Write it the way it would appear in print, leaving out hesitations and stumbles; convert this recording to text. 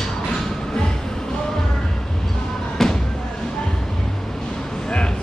Yes.